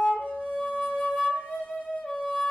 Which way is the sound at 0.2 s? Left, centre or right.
Left.